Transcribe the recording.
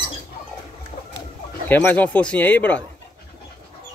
Quer mais uma forcinha aí, brother?